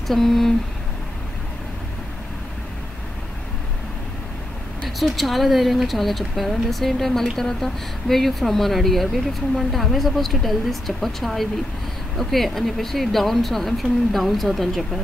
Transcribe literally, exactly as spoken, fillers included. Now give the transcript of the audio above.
Some so చాలా ధైర్యంగా చాలా చెప్పారు. At the same time మళ్ళీ తర్వాత "Where you from?" అని అడిగారు. "Where you from" అంటే, am I supposed to tell this? చెప్పొచ్చా ఇది? ఓకే అని చెప్పేసి down, "I'm from down south" అని చెప్పారు.